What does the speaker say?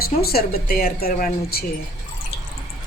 શરબત તૈયાર કરવાનું છે.